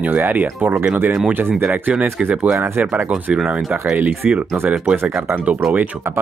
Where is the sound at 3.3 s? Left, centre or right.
Centre.